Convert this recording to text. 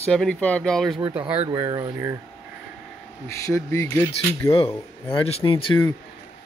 $75 worth of hardware on here. You should be good to go. Now I just need to